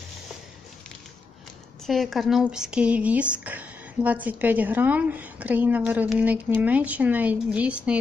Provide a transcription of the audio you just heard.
Це карнаубський віск, 25 грам, країна-виробник Німеччина, дійсний.